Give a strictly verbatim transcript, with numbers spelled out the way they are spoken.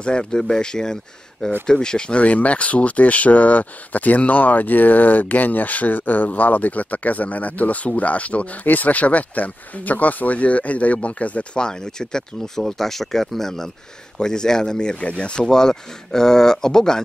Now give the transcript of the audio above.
Az erdőbe, és ilyen tövises növény megszúrt, és tehát ilyen nagy, gennyes váladék lett a kezemen ettől a szúrástól. Észre se vettem, csak az, hogy egyre jobban kezdett fájni, úgyhogy tetanuszoltásra kellett mennem, hogy ez el nem érgedjen. Szóval a bogáncs